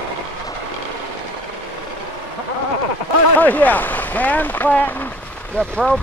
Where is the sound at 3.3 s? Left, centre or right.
Left.